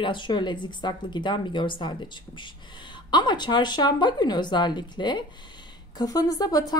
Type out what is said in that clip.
Biraz şöyle zikzaklı giden bir görselde çıkmış. Ama çarşamba günü özellikle kafanıza batan